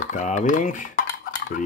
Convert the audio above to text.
A kávénk.